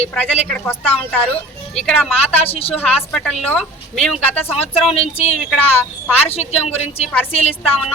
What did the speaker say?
ప్రజలు ఇక్కడికి వస్తూ ఉంటారు. ఇక్కడ మాతా శిశు హాస్పిటల్లో మేము గత సంవత్సరం నుంచి ఇక్కడ పారిశుద్ధ్యం గురించి పరిశీలిస్తా ఉన్నాం.